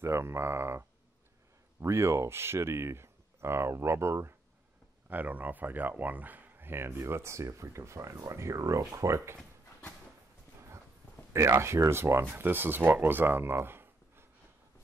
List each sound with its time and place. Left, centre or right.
0.0 s speech: right
5.1 s speech: right
11.3 s speech: right